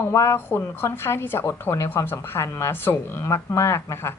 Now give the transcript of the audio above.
มองว่าคุณค่อนข้างที่จะอดทนในความสัมพันธ์มาสูงมาก ๆนะคะ